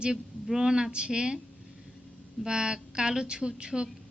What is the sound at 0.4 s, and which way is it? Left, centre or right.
Speech, centre.